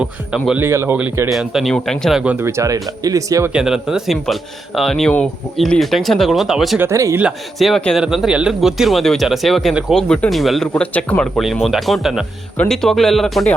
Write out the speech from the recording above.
ನಮ್ಗೆ ಅಲ್ಲಿಗೆಲ್ಲ ಹೋಗ್ಲಿಕ್ಕೆ ಹೇಳಿ ಅಂತ ನೀವು ಟೆನ್ಷನ್ ಆಗುವಂಥ ವಿಚಾರ ಇಲ್ಲ. ಇಲ್ಲಿ ಸೇವಾ ಕೇಂದ್ರ ಅಂತಂದರೆ ಸಿಂಪಲ್, ನೀವು ಇಲ್ಲಿ ಟೆನ್ಷನ್ ತಗೊಳ್ಳುವಂಥ ಅವಶ್ಯಕತೆನೇ ಇಲ್ಲ. ಸೇವಾ ಕೇಂದ್ರ ಅಂತಂದರೆ ಎಲ್ರಿಗೂ ಗೊತ್ತಿರುವಂಥ ವಿಚಾರ. ಸೇವಾ ಕೇಂದ್ರಕ್ಕೆ ಹೋಗ್ಬಿಟ್ಟು ನೀವೆಲ್ಲರೂ ಕೂಡ ಚೆಕ್ ಮಾಡ್ಕೊಳ್ಳಿ ನಿಮ್ಮ ಒಂದು ಅಕೌಂಟನ್ನು. ಖಂಡಿತವಾಗ್ಲೂ ಎಲ್ಲರ ಅಕೌಂಟಿಗೆ.